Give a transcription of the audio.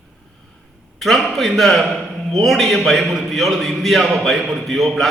Trump இந்த மோடியை பயமுறுத்தியோ அல்லது இந்தியாவை பயமுறுத்தியோ பிளாக்